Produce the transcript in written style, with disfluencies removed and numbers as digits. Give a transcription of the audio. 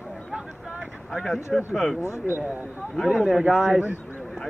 I got two coats. Yeah. Get in there, guys.